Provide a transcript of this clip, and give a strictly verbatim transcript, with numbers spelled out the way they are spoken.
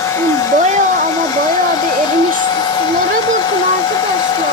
Bayağı ama bayağı bir erimiş. Sulara bakın arkadaşlar.